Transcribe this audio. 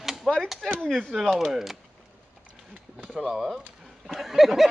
Marek, czemu nie strzelałeś? Nie strzelałem?